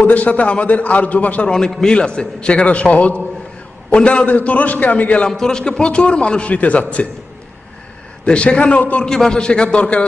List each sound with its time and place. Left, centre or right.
0.0 s a man's voice: left
1.5 s a man's voice: centre; by 5.3 s left
5.3 s a man's voice: centre
8.3 s a man's voice: left
9.0 s a man's voice: centre